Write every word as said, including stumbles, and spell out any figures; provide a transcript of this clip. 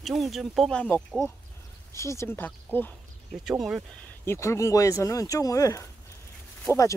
쫑 좀 뽑아 먹고 씨 좀 받고, 쫑을 이 굵은 거에서는 쫑을 뽑아줘.